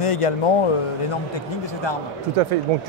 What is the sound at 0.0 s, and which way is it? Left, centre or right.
Speech, left.